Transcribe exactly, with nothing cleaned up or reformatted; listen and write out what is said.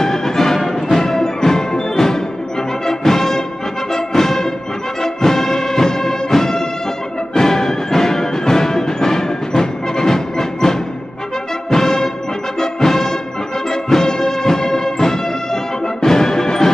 (no speech)